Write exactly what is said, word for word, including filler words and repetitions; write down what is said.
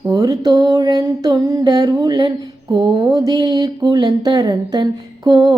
ஒரு தோழன் தொண்டர் உளன் கோதில் குளந்தரந்தன் கோ.